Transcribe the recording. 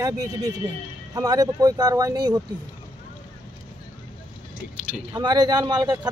हैं बीच बीच में, हमारे पर कोई कार्रवाई नहीं होती है। ठीक। हमारे जान माल का।